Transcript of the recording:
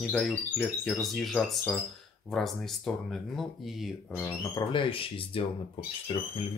Не дают клетке разъезжаться в разные стороны. Ну и направляющие сделаны под 4 мм.